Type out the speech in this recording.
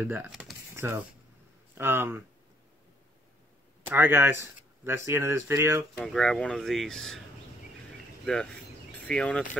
Did that. So, alright guys, that's the end of this video. I'm gonna grab one of these, the Fiona.